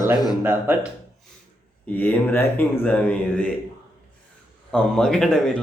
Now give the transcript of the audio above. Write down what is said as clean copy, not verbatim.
చల్లగుండా. But ఏం ragging స్వామి ఇది, అమ్మగడ్డ. మీరు.